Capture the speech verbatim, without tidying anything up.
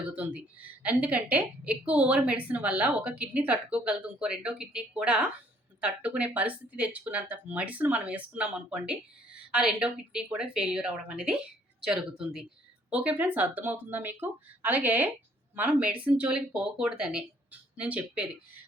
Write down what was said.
జరుగుతుంది. ఎందుకంటే ఎక్కువ ఓవర్ మెడిసిన్ వల్ల ఒక కిడ్నీ తట్టుకోగలదు, ఇంకో రెండో కిడ్నీ కూడా తట్టుకునే పరిస్థితి తెచ్చుకున్నంత మెడిసిన్ మనం వేసుకున్నాం అనుకోండి, ఆ రెండో కిడ్నీ కూడా ఫెయిల్యూర్ అవ్వడం అనేది జరుగుతుంది. ఓకే ఫ్రెండ్స్, అర్థమవుతుందా మీకు? అలాగే మనం మెడిసిన్ జోలికి పోకూడదని నేను చెప్పేది.